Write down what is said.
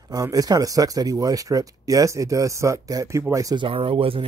It kind of sucks that he was stripped. Yes, it does suck that people like Cesaro wasn't